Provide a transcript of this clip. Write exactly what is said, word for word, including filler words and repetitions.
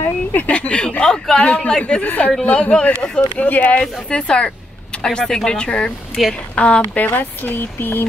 Oh God, I'm like, this is our logo de nosotros. Yes, this is our our signature. Um, Beba's sleeping.